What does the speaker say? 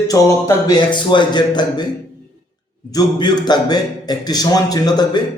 চলক থাকবে, x Y Z থাকবে, যোগ বিয়োগ থাকবে, একটি সমান চিহ্ন থাকবে।